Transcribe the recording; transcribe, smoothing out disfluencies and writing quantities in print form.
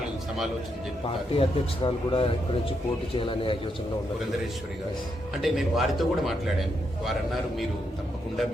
సమాలోచన జరుపుతారు. పార్టీ అధ్యక్షురాలు కూడా ఇక్కడి నుంచి పోటీ చేయాలనే యోచనలో ఉన్నారు. పురంధరేశ్వరి గారు అంటే నేను వారితో కూడా మాట్లాడాను. వారు అన్నారు మీరు తప్పకుండా.